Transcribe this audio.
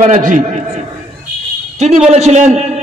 ব্যানার্জি, তিনি বলেছিলেন।